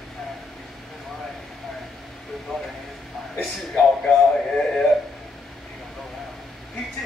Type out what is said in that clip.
Oh God, yeah.